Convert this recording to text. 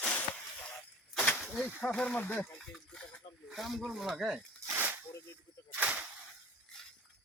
এই সাপের মধ্যে কাম করবো লাগে।